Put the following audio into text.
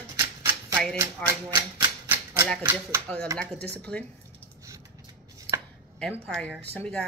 Fighting, arguing, a lack of discipline. Empire. Some of you guys.